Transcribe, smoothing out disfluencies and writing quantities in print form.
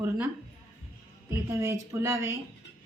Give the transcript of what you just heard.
पूर्ण. तर इथं व्हेज पुलाव आहे.